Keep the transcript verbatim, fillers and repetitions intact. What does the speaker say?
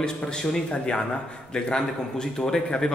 L'espressione italiana del grande compositore che aveva